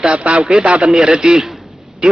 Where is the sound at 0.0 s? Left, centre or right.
Right.